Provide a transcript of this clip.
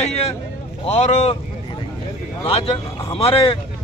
है और राज्य हमारे।